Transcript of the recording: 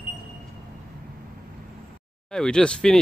Hey, we just finished.